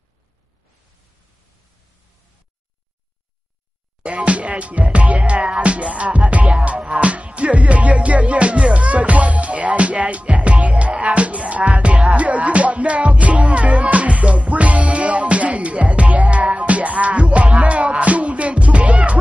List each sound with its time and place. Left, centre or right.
4.0 s speech: right
5.6 s music: right